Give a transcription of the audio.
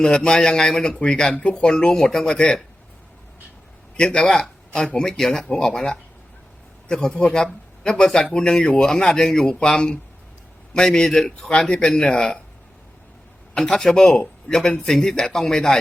เนิดมายังไงมันต้องคุยกัน ทุกคนรู้หมดทั้งประเทศ เพียงแต่ว่าผมไม่เกี่ยวแล้วผมออกมาแล้ว จะขอโทษครับ แล้วบริษัทคุณยังอยู่อำนาจยังอยู่ความ ไม่มีการที่เป็นuntouchable ยังเป็นสิ่งที่แตะต้องไม่ได้